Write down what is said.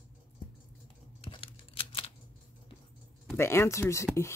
The answers